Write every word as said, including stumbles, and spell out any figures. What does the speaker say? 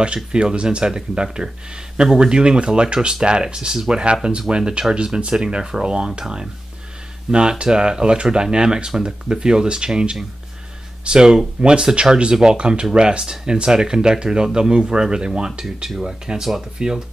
Electric field is inside the conductor. Remember, we're dealing with electrostatics. This is what happens when the charge has been sitting there for a long time, not uh, electrodynamics when the, the field is changing. So once the charges have all come to rest inside a conductor, they'll, they'll move wherever they want to to uh, cancel out the field.